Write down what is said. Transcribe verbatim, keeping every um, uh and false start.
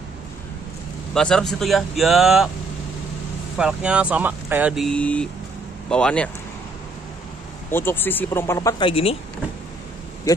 Ban serep situ ya, dia velgnya sama kayak di bawaannya. Untuk sisi penumpang depan kayak gini, dia.